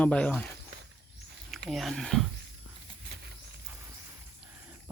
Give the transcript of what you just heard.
Bay, oh. Ayan.